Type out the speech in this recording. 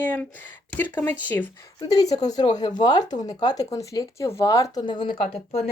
П'ятірка мечів. Ну, дивіться, козероги, варто уникати конфліктів, варто не виникати.